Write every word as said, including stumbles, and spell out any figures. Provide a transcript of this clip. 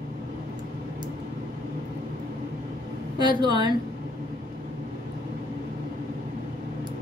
That's one.